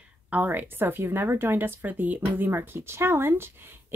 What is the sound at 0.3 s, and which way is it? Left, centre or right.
Speech, right.